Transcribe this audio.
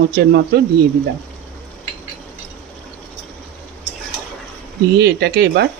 চামচের মতো দিয়ে দিলাম। দিয়ে এটাকে এবার